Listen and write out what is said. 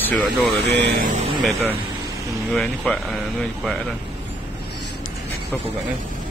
Sửa đồ rồi thì mệt rồi, người anh khỏe rồi. Thôi cố gắng đi.